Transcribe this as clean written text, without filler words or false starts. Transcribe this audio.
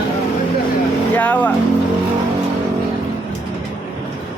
Yawa.